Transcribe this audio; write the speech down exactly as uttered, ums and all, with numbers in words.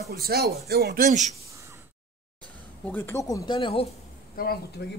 ناكل سوا، اوعوا تمشوا. وجيت لكم تاني اهو. طبعا كنت بجيب.